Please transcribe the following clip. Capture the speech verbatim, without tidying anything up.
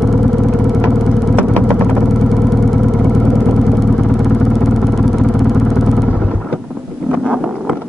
(no speech)